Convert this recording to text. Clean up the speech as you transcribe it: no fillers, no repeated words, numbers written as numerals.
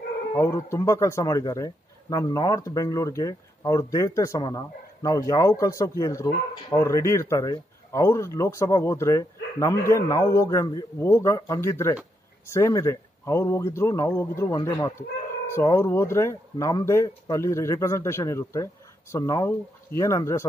ಅವರು ತುಂಬ ಕೆಲಸ ಮಾಡಿದ್ದಾರೆ. ನಮ್ಮ ನಾರ್ತ್ ಬೆಂಗಳೂರಿಗೆ ಅವ್ರ ದೇವತೆ ಸಮಾನ. ನಾವು ಯಾವ ಕೆಲಸಕ್ಕೆ ಹೇಳಿದ್ರು ಅವ್ರು ರೆಡಿ ಇರ್ತಾರೆ. ಅವ್ರು ಲೋಕಸಭಾ ಹೋದರೆ ನಮಗೆ ನಾವು ಹೋಗ ಹಂಗಿದ್ರೆ ಸೇಮ್ ಇದೆ. ಅವ್ರು ಹೋಗಿದ್ರು ನಾವು ಹೋಗಿದ್ರು ಒಂದೇ ಮಾತು. ಸೊ ಅವ್ರು ಹೋದರೆ ನಮ್ಮದೇ ಅಲ್ಲಿ ರಿಪ್ರೆಸೆಂಟೇಷನ್ ಇರುತ್ತೆ. ಸೊ ನಾವು ಏನಂದರೆ.